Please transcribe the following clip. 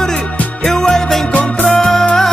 Eu hei de encontrar.